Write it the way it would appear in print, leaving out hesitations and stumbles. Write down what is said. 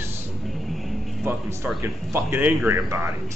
Fucking start getting fucking angry about it.